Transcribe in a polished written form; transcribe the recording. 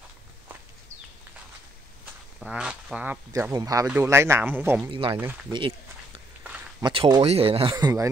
ปั๊บปั๊บเดี๋ยวผมพาไปดูไร้หนามของผมอีกหน่อยนึงมีอีก มาโชว์เฉยๆนะไร้